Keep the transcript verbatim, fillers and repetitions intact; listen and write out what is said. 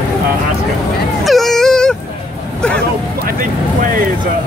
Uh, Asuka. Although I think Quay is a,